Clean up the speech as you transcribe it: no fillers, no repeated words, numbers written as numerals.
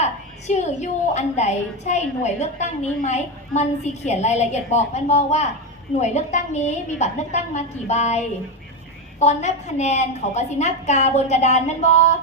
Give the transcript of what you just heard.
ชื่ออยู่อันใดใช่หน่วยเลือกตั้งนี้ไหม มันสิเขียนรายละเอียดบอกแม่นบ่ว่าหน่วยเลือกตั้งนี้มีบัตรเลือกตั้งมากี่ใบ ตอนนับคะแนนเขาก็สินับกาบนกระดานแม่นบ่